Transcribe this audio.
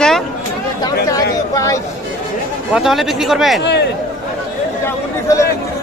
কত হলে বিক্রি করবেন?